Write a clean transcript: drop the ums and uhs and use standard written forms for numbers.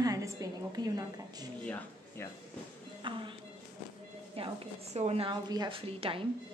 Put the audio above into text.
Hand is paining, okay? You not catch. Yeah. Yeah, okay. So now we have free time.